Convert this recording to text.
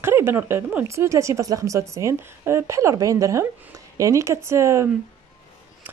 تقريبا، المهم 39.95، بحال 40 درهم. يعني.